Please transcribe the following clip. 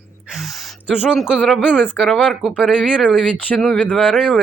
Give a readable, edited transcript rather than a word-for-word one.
Тушонку зробили, скороварку перевірили, ветчину відварили.